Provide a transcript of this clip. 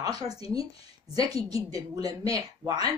10 سنين، ذكي جدا ولماح وعنده.